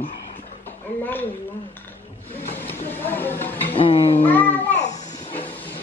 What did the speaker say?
And.